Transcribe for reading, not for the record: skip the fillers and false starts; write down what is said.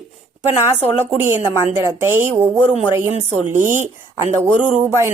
இப்போ நான் சொல்லக்கூடிய இந்த மந்திரத்தை ஒவ்வொரு முறையும் சொல்லி அந்த 1 ரூபாய்.